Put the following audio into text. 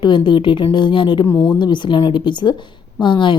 വെന്ത് കിട്ടിയിട്ടുണ്ട്. ഇത് ഞാനൊരു 3 വിസിലാണ് അടുപ്പിച്ചത്. മാങ്ങായ.